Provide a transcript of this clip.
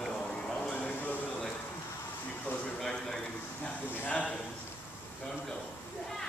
At all, you know, when they go to like, you close your right leg and nothing happens, don't go.